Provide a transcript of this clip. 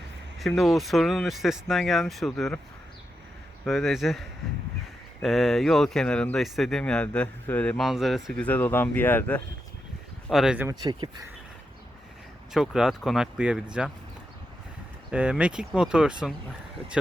Şimdi o sorunun üstesinden gelmiş oluyorum. Böylece yol kenarında istediğim yerde, böyle manzarası güzel olan bir yerde aracımı çekip çok rahat konaklayabileceğim. Mekik Motors'un